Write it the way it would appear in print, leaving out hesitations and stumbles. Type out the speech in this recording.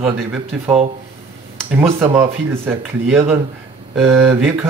3D Web TV. Ich muss da mal vieles erklären. Wir können